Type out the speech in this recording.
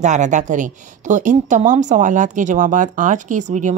अदा करें। तो इन तमाम सवालात के जवाबात आज की इस वीडियो में।